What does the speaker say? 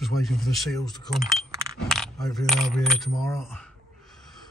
Just waiting for the seals to come. Hopefully they'll be here tomorrow.